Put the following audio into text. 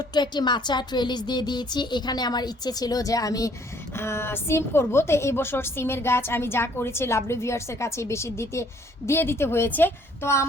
ছোট্ট একটি মাচা ট্রেলিস দিয়ে দিয়েছি। এখানে আমার ইচ্ছে ছিল যে আমি সিম করব, তো এই বছর সিমের গাছ আমি যা করেছি লাভলি ভিউয়ার্সের কাছে বেশি দিয়ে দিতে হয়েছে। তো।